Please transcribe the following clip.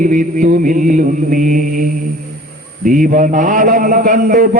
വിത്തുമില്ലുണ്ണി. ദീപനാളം കണ്ടു.